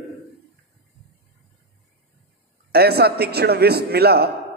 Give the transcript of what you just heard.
ऐसा तीक्ष्ण विष मिला।